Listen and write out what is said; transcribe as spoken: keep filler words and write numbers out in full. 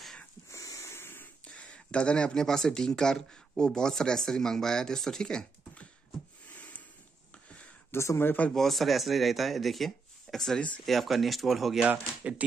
दादा ने अपने पास से डिंकर वो बहुत सारे एक्सेसरी मंगवाया है दोस्तों, ठीक है। दोस्तों मेरे पास बहुत सारे एक्सेसरी रहता है, देखिए एक्सेसरीज, ये आपका नेक्स्ट बॉल हो गया, ये।